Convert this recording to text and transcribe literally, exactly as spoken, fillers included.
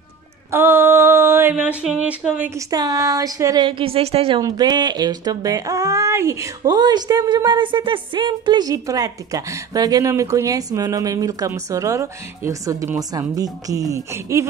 Oi, meus filhinhos, como é que estão? Espero que vocês estejam bem. Eu estou bem. Ai, hoje temos uma receita simples e prática. Para quem não me conhece, meu nome é Milka Mussororo, eu sou de Moçambique. E